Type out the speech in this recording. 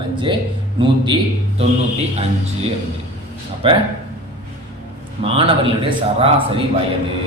5 195 அப்படின்னு. அப்போ மாணவர்களுடைய சராசரி வயது.